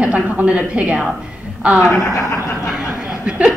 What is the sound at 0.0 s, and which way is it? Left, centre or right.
A woman's voice, right.